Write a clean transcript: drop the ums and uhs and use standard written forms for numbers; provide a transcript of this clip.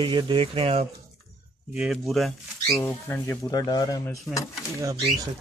ये देख रहे हैं आप, ये बुरा है। तो फ्रेंड ये बुरा डाल रहे हैं हम इसमें, ये आप देख सकते।